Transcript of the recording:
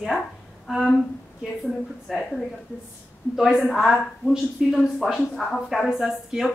Her. Ich gehe jetzt einmal kurz weiter, weil ich glaube, das, und da ist ein auch Wunsch- und Bildungsforschungsaufgabe, das heißt, Georg.